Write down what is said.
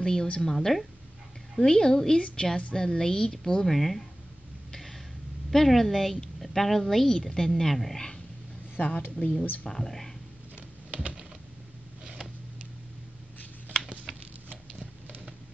Leo's mother. Leo is just a late bloomer. Better late than never, thought Leo's father.